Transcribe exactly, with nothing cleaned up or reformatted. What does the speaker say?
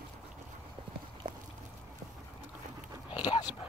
Hey, Casper.